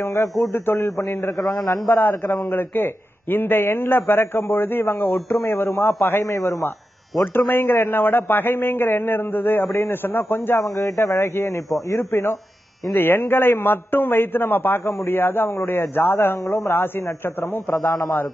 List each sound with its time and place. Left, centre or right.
0.0 s speech: left
0.5 s a man's voice: left
6.2 s a man's voice: left
7.3 s a man's voice: left
10.6 s a man's voice: left
11.9 s a man's voice: left